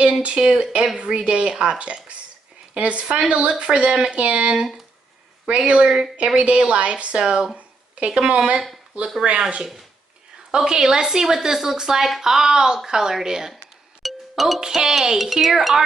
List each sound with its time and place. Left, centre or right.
0.2 s speech: right
7.5 s a sound: right
9.2 s a woman's voice: right
14.0 s music: centre
14.7 s a woman's voice: centre
15.1 s speech: centre